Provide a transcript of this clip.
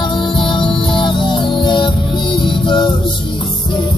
Never, never, never let me go, she said.